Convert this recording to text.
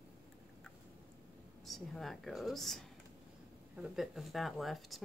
See how that goes. I have a bit of that left.